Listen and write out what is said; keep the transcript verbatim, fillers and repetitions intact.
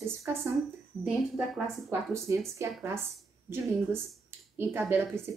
Especificação dentro da classe quatrocentos, que é a classe de línguas em tabela principal.